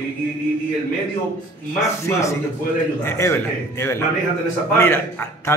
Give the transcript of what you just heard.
Y el medio más malo te puede ayudar. Es verdad, es verdad. Manéjate en esa parte. Mira, está.